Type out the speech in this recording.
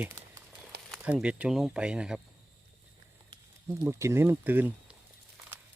ขั้นเบ็ดจมลงไปนะครับ บ่กินเลยมันตื่น